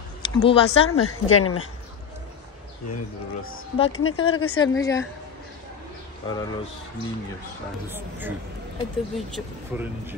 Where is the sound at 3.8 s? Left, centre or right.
Left.